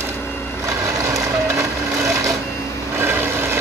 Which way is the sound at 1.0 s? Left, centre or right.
Right.